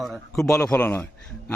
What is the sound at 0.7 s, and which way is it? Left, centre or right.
Speech, left.